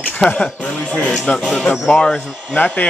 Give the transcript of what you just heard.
The bar is not there.